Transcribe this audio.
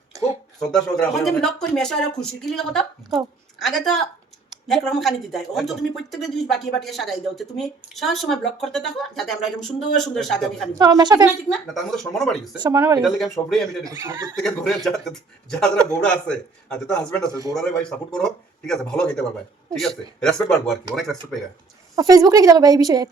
খুব শ্রদ্ধা সহকারে। এখন যে ব্লগ করি মেশো আরো খুশি কি লিগা কথা। কও। আগে তো একরকম খানি দিতে হয়, এখন তো তুমি প্রত্যেকটা জিনিস বাটিয়ে বাটিয়ে সাজাই দাও, তো তুমি সব সময় ব্লগ করতে থাকো যাতে আমরা এরকম সুন্দর সুন্দর সাজানি খানি। তো মেশো ঠিক না, ঠিক না? না, তার মধ্যে সম্মানও বাড়ি গেছে। সম্মানও বাড়ি। এটা লেগে আমি সবরেই আমি এটা রিকোয়েস্ট করবো, প্রত্যেকের ঘরে যা যা যারা বউরা আছে আর যত হাজবেন্ড আছে, বউরারে ভাই সাপোর্ট করো, ঠিক আছে? ভালো খাইতে পারবে, ঠিক আছে? রেসপেক্ট বাড়বো আর কি, অনেক রেসপেক্ট পাইবা। ফেসবুকে কি যাবে এই বিষয়ে?